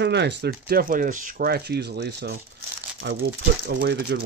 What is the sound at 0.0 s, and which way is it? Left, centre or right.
Speech, right.